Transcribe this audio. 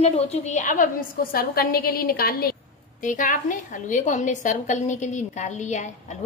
Minute हो चुकी है। अब हम इसको सर्व करने के लिए निकाल ले। देखा आपने, हलवे को हमने सर्व करने के लिए निकाल लिया है। हलवा।